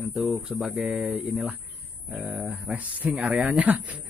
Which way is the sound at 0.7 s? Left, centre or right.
Right.